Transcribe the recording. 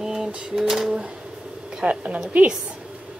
Need to cut another piece.